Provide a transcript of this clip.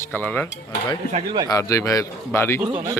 কালারের ভাই, আর যে ভাইয়ের বাড়ি।